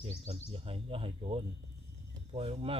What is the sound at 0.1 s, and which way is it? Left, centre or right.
Speech, right.